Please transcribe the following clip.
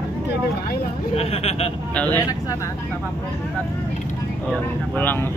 Enak sana sama Oh, pulang.